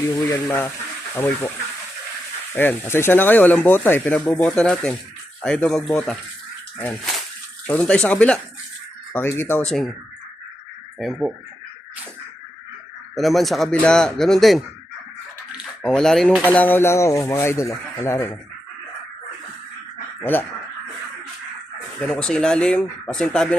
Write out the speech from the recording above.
Hindi ho yan maamoy po. Ayan, pasensya na kayo, walang bota eh. Pinagbobota natin. Ayaw daw magbota. Ayan. So, doon tayo sa kabila. Pakikita ko sa inyo. Ayan po. Ito naman sa kabila, ganun din. O, wala rin hong kalangaw-langaw, oh, mga idol. Oh. Wala rin. Oh. Wala. Ganun ko sa ilalim. Pasintabi.